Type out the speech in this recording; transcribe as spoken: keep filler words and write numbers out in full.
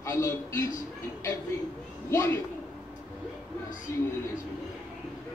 I love each and every one of you. And I'll see you in the next video.